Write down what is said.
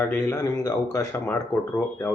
ಆಗಲಿಲ್ಲ, ನಿಮ್ಗೆ ಅವಕಾಶ ಮಾಡಿಕೊಟ್ರು. ಯಾವ.